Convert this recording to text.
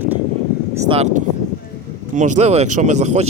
Старту. Можливо, якщо ми захочемо.